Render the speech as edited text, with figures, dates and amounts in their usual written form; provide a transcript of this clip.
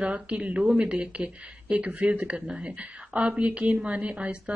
की लो में देख के एक विर्द करना है। आप यकीन माने आहिस्ता।